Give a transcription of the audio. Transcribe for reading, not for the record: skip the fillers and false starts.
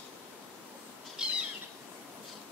(no speech)